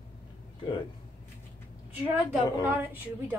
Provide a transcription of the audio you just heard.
Good. Should I double knot it? Should we double?